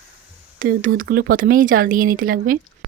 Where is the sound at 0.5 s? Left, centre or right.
Right.